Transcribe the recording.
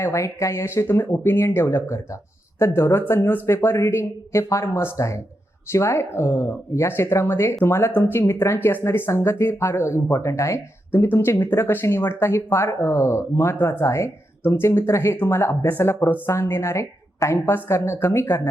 वाईट काय याविषयी तुम्ही ओपिनियन डेव्हलप करता. तर दररोजचं न्यूजपेपर रिडिंग हे फार मस्ट आहे. शिवाय या क्षेत्रामध्ये तुम्हाला तुमची मित्रांची असणारी संगत ही फार इम्पॉर्टंट आहे. तुम्ही तुमचे मित्र कसे निवडता ही फार महत्त्वाचं आहे. तुमचे मित्र हे तुम्हाला अभ्यासाला प्रोत्साहन देणारे, टाइमपास करणं कमी करणारे.